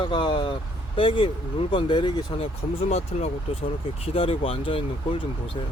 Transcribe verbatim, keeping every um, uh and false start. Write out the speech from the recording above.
가 빼기 물건 내리기 전에 검수 맡으려고 또 저렇게 기다리고 앉아있는 꼴 좀 보세요.